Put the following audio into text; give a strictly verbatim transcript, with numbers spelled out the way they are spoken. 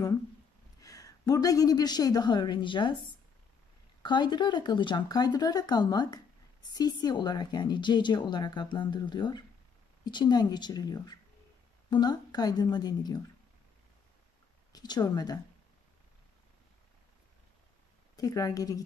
Burada yeni bir şey daha öğreneceğiz. Kaydırarak alacağım. Kaydırarak almak C C olarak, yani C C olarak adlandırılıyor. İçinden geçiriliyor. Buna kaydırma deniliyor. Hiç örmeden. Tekrar geri.